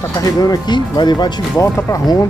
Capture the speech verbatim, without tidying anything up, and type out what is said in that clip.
Tá carregando aqui, vai levar de volta pra Honda.